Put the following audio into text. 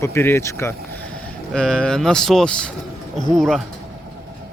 Поперечка. Насос Гура.